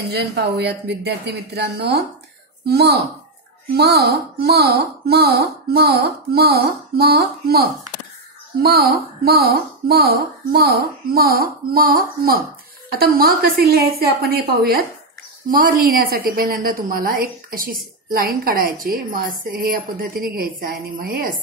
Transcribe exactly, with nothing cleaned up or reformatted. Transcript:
व्यंजन पाहूयात विद्यार्थी मित्रांनो. म म म म म म म म म म म म म म म. आता म कसे लिहायचे आपण हे पाहूयात. म लिहिण्यासाठी पहिल्यांदा तुम्हाला एक अशी लाईन काढायची, मग असे हे या पद्धतीने घ्यायचं आहे आणि मग हे असे.